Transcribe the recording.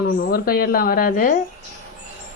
ஒரு கையெல்லாம் வராது.